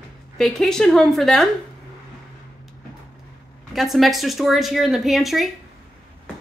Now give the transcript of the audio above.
Vacation home for them. Got some extra storage here in the pantry.